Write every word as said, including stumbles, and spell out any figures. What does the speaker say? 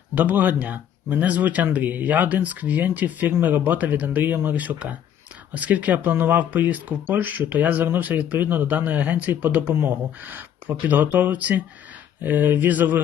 Доброго дня! Мене звуть Андрій, я один з клієнтів фірми «Робота від Андрія Марисюка». Оскільки я планував поїздку в Польщу, то я звернувся відповідно до даної агенції по допомогу по підготовці е, візових.